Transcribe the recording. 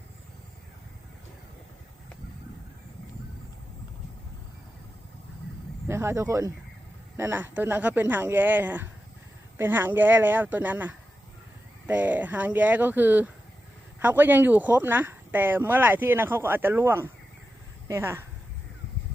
นะคะทุกคน นั่นน่ะตัวนั้นเขาเป็นหางแย้ค่ะ เป็นหางแย้แล้วตัวนั้นน่ะ แต่หางแย้ก็คือ เขาก็ยังอยู่ครบนะแต่เมื่อไหร่ที่นั้นเขาก็อาจจะร่วง นี่ค่ะ